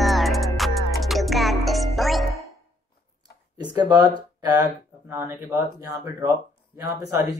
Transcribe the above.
You got this, boy. इसके बाद tag अपना आने के बाद यहाँ पे ड्रॉप, यहाँ पे सारी।